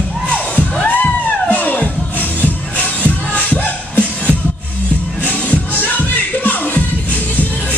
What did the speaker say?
Forward. Show me, come on.